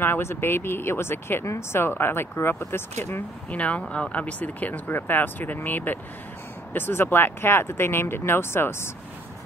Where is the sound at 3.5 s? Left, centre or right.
Centre.